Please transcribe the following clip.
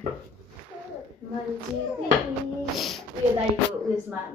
मैले जितेँ। उयो दाइको उयसमा।